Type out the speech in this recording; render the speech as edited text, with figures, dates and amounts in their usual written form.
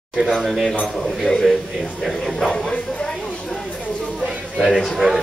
Gedaan in Nederland, maar ook heel veel in België. Blij dat je bij de